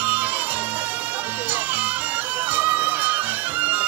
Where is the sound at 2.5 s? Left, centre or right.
Right.